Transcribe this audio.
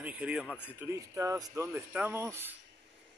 Mis queridos maxituristas, ¿dónde estamos?